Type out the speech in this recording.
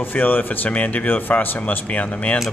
Feel if it's a mandibular fossa, it must be on the mandible.